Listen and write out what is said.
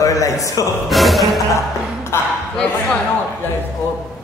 Or lights off? Lights on. Ano, lights off.